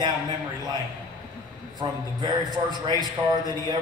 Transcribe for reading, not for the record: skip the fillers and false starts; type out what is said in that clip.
Down memory lane from the very first race car that he ever.